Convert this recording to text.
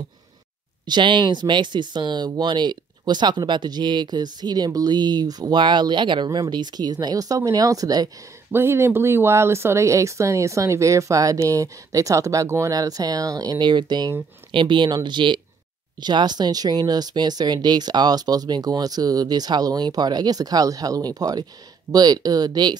James, Maxie's son, was talking about the jet because he didn't believe Wiley. I got to remember these kids now. It was so many on today. But he didn't believe Wiley, so they asked Sonny, and Sonny verified. Then they talked about going out of town and everything and being on the jet. Jocelyn, Trina, Spencer, and Dex all supposed to be going to this Halloween party. I guess a college Halloween party. But Dex